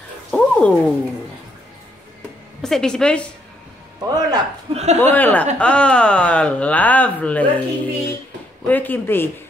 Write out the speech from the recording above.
Ooh. What's that, Bessie Booze? Boil up. Boil up. Oh, lovely. Working bee. Working bee.